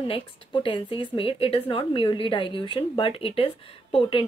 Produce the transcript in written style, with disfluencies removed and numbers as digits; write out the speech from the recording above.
Next potency is made, it is not merely dilution, but it is potent.